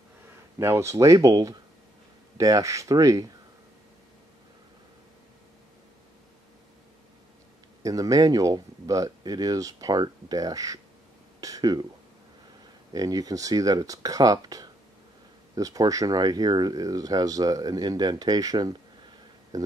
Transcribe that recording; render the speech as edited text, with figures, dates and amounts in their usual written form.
Now it's labeled -3 in the manual, but it is part -2. And you can see that it's cupped. This portion right here has an indentation, and